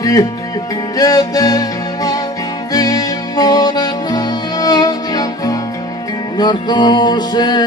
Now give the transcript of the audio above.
Και δεν μ' αφήνουν να έρθω σε.